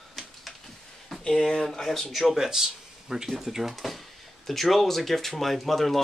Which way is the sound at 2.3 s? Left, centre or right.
Centre.